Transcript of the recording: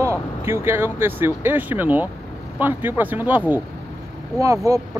Só que o que aconteceu? Este menor partiu para cima do avô. O avô